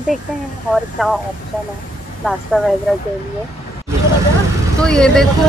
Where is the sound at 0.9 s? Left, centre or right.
Centre.